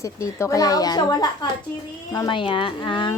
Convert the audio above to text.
Dito kaya yan. Wala siya, wala ka, Chiri. Mamaya, ang